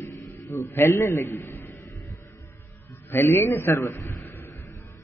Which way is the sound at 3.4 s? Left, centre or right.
Left.